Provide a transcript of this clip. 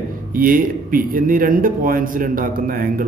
A, P എന്നീ രണ്ട് പോയിന്റ്സിൽ ഉണ്ടാക്കുന്ന ആംഗിൾ.